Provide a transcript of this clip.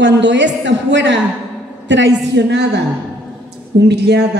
Cuando ésta fuera traicionada, humillada.